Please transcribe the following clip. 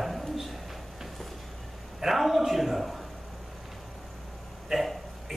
Knows that. And I want you to know that.